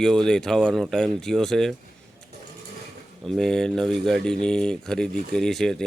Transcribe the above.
સૂર્યોદય થવાનો ટાઈમ થયો છે. અમે નવી ગાડીની ખરીદી કરી છે.